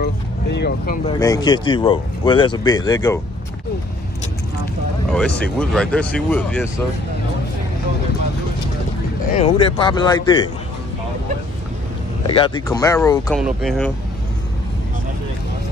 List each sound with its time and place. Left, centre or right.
0.0 s vehicle: left
1.0 s speech: centre
5.1 s speech: centre
9.3 s speech: centre
12.3 s speech: centre
13.4 s speech: centre